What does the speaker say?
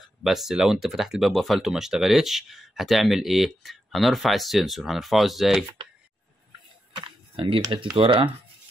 بس لو انت فتحت الباب وقفلته ما اشتغلتش، هتعمل إيه؟ هنرفع ال sensor. هنرفعه إزاي؟ هنجيب حتة ورقة.